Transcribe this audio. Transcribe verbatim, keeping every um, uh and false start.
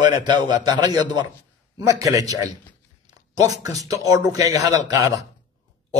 Waa inaad taa ogaataan, rag iyo dumar ma kala jecel. Qof kasta oo dhulkayga hadal qaada.